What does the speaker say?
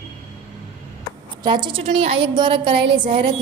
રાજ્ય ચૂંટણી આયોગ દ્વારા કરાયેલી જાહેરાત.